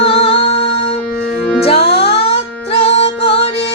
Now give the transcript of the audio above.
যাত্রা করে।